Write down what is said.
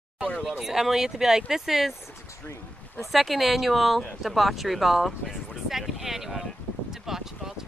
So Emily, you have to be like, this is the second annual debauchery ball. This is the second annual debauchery ball.